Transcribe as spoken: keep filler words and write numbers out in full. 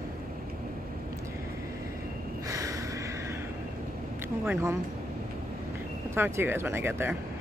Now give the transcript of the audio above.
I'm going home. I'll talk to you guys when I get there.